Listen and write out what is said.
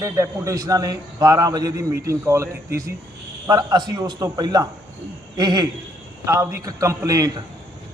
ڈیپوٹیشناں نے 12 وجے دی میٹنگ کال کیتی سی، پر اسیں اس توں پہلاں ایہہ آپدی اک کمپلینٹ۔